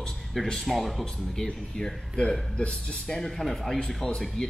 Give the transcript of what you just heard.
They're just smaller hooks than the Gaebler here. The just standard kind of, I usually call this a guillotine.